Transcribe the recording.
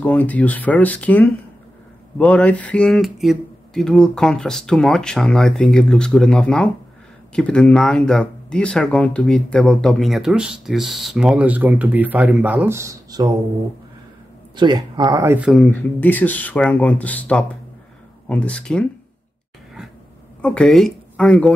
Going to use Ferruskin, but I think it will contrast too much, and I think it looks good enough now. Keep it in mind that these are going to be tabletop miniatures. This model is going to be fighting battles, so yeah, I think this is where I'm going to stop on the skin. Okay, I'm going